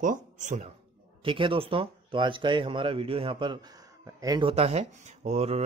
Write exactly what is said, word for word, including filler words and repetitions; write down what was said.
को सुना। ठीक है दोस्तों, तो आज का ये हमारा वीडियो यहाँ पर एंड होता है और।